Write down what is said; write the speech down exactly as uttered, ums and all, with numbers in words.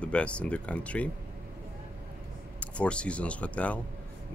The best in the country. Four Seasons Hotel.